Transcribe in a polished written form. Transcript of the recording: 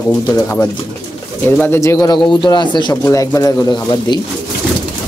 কবুতরের খাবার দিই। এর বাদে যে কটা কবুতর আছে সবগুলো একবেলা করে খাবার দিই।